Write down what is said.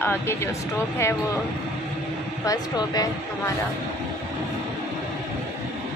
आगे जो स्टॉप है वो बस स्टॉप है हमारा।